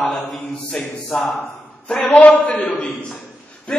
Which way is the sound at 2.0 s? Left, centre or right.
Left.